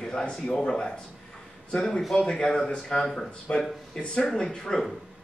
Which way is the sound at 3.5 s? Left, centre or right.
Left.